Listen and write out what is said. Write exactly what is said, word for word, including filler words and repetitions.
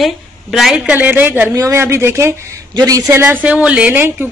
Bright colour है। गर्मियों में अभी देखें जो रीसेलर्स हैं वो ले लें क्योंकि।